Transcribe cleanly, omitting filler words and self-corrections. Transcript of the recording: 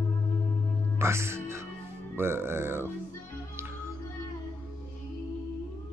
But.